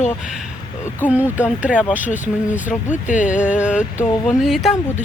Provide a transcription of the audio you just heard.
кому там треба щось мені зробити, то вони і там будуть.